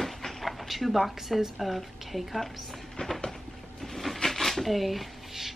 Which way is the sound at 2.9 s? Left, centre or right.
Centre.